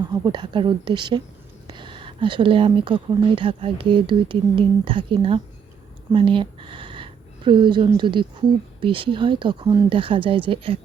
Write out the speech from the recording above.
হব ঢাকার উদ্দেশ্যে। আসলে আমি কখনোই ঢাকা গিয়ে 2-3 দিন থাকি না, মানে প্রয়োজন যদি খুব বেশি হয় তখন দেখা যায় যে এক।